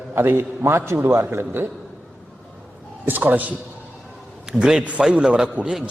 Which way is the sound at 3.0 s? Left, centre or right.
Right.